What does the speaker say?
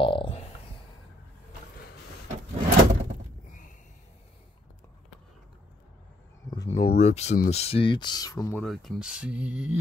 There's no rips in the seats from what I can see.